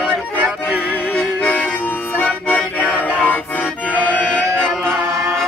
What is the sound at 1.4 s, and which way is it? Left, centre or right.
Music, left.